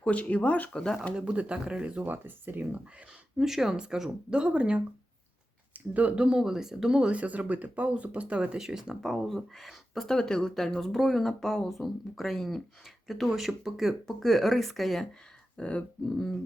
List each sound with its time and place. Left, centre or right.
0.0 s speech: centre
1.1 s speech: centre
2.0 s speech: right
3.3 s speech: centre
10.2 s speech: centre
15.5 s speech: centre